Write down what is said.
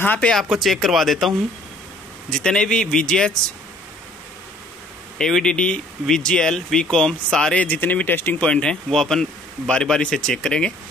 यहाँ पे आपको चेक करवा देता हूँ, जितने भी VGH, AVDD, VGL, VCOM सारे जितने भी टेस्टिंग पॉइंट हैं वो अपन बारी बारी से चेक करेंगे।